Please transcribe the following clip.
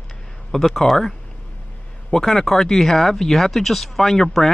of the car. What kind of car do you have? You have to just find your brand.